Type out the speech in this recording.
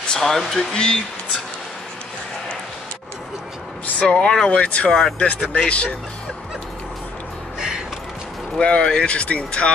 Time to eat. So on our way to our destination, we have an interesting